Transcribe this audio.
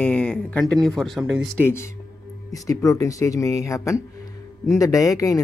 Continue for some time. This stage, this diplotene stage may happen. In the